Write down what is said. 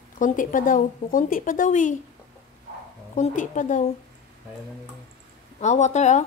Konti pa daw. Konti pa daw eh. Konti pa daw. Kaya na nila. Ah, water ah.